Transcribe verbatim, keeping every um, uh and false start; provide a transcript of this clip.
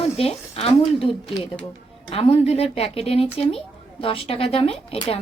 মধ্যে আমুল দুধ দিয়ে দেবো। আমুল দুধের প্যাকেট এনেছি আমি দশ টাকা দামে, এটা।